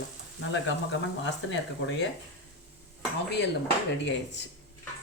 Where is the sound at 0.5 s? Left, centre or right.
Left.